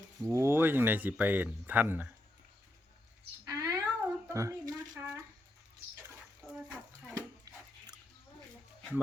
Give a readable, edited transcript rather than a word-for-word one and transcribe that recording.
โอ้ยยังไงสิไปทันนะ อ้าวต้องรีบนะคะ โทรศัพท์ใคร